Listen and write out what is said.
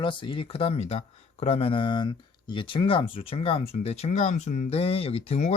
플러스 1이 크답니다. 그러면은 이게 증가함수죠. 증가함수인데 여기 등호가